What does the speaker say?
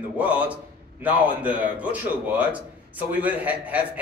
The world, now in the virtual world. So we will have.